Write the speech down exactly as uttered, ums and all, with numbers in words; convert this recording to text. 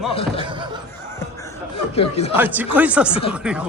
아, 찍고 있었어, 그리고.